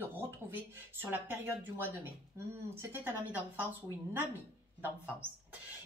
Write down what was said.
De retrouver sur la période du mois de mai. C'était un ami d'enfance ou une amie d'enfance.